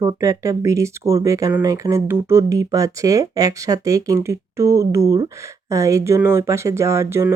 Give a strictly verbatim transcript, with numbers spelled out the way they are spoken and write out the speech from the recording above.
ছোট্ট একটা ব্রিজ করবে, কেননা এখানে দুটো দ্বীপ আছে একসাথে, কিন্তু একটু দূর, এর জন্য ওই পাশে যাওয়ার জন্য।